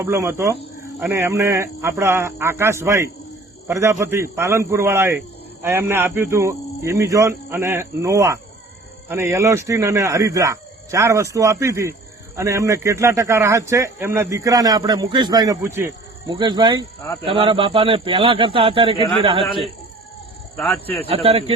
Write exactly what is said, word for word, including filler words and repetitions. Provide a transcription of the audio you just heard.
Problem હતો અને એમને આપણા આકાશભાઈ પ્રજાપતિ પાલનપુરવાળાએ આ એમને આપ્યું હતું એમિઝોન અને નોવા અને યેલોસ્ટીન અને હરિદ્રા, ચાર વસ્તુ આપી હતી. અને એમને કેટલા ટકા રાહત છે, એમના દીકરાને આપણે મુકેશભાઈને પૂછીએ. મુકેશભાઈ, તમારા બાપાને પહેલા કરતા અત્યારે કેટલી રાહત છે? રાહત છે. અત્યારે.